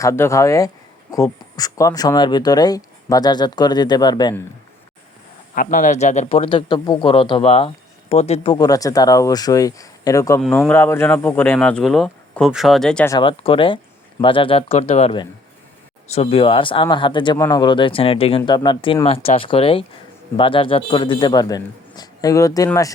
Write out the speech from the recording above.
খাদ্য খাওয়িয়ে খুব কম সময়ের ভিতরেই বাজারজাত করে দিতে পারবেন। আপনাদের যাদের পরিত্যক্ত পুকুর অথবা পতিত পুকুর আছে, তারা অবশ্যই এরকম নোংরা আবর্জনা পুকুরে এই মাছগুলো খুব সহজেই চাষাবাদ করে বাজারজাত করতে পারবেন। সো ভিউয়ার্স, আমার হাতে যে পোনাগুলো দেখছেন, এটি কিন্তু আপনার 3 মাস চাষ করেই বাজারজাত করে দিতে পারবেন। এগুলো 3 মাস।